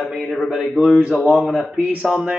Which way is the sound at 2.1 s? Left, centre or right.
Centre.